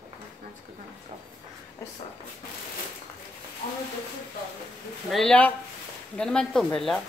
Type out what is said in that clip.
Նենց կգնանք։ Այս Բելա, գնում ենք տուն, Բելա։